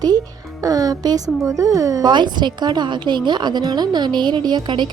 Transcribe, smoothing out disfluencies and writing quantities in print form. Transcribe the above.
பேசும்போது voice record ஆகலைங்க. அதனால் நான் நேரடியாக கடைக்கு.